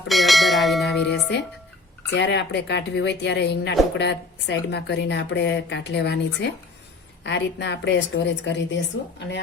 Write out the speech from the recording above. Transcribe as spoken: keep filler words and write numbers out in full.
આપણી હળદર આવીને આવી રહેશે. જ્યારે આપણે કાઢવી હોય ત્યારે હિંગના ટુકડા સાઈડમાં કરીને આપણે કાઢ લેવાની છે. આ રીતના આપણે સ્ટોરેજ કરી દેશું અને.